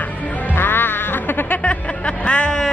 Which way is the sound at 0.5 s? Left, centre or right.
Left.